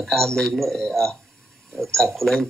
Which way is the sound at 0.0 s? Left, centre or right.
Centre.